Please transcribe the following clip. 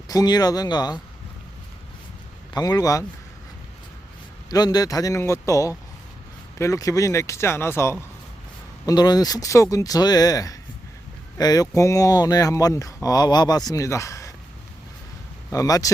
궁이라든가 박물관 이런 데 다니는 것도 별로 기분이 내키지 않아서 오늘은 숙소 근처에 공원에 한번 와봤습니다. 마침.